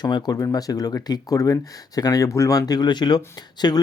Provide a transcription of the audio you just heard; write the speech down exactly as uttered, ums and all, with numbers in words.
সময় করবেন বা সেগুলোকে ঠিক করবেন, সেখানে যে ভুলভ্রান্তিগুলো ছিল সেগুলো।